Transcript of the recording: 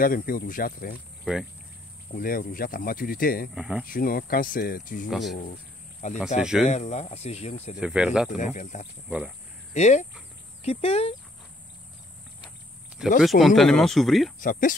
Un peu rougeâtre. Hein. Oui. Couleur rougeâtre à maturité. Hein. Sinon, quand c'est toujours à l'état jeune, vert, là, assez jeune, c'est verdâtre, non? Verdâtre. Voilà. Et qui peut... Ça peut spontanément s'ouvrir? Ça peut.